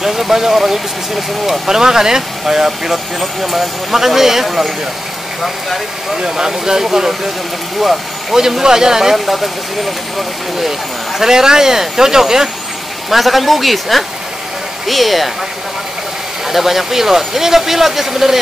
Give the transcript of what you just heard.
Biasa banyak orang Ibis ke sini semua. Pada makan ya? Kayak pilot-pilotnya makan semua. Makan sini ya? Pulang dia. Iya, makan sini kalau dia jam-jam 2. Oh, jam 2 jalan ya? Datang ke sini langsung pulang ke sini. Wih, seleranya cocok ya. Masakan Bugis, hah? Iya. Ada banyak pilot. Ini enggak pilot ya sebenarnya.